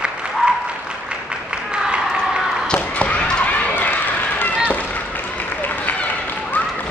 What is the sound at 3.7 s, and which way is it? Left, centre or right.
Run, left.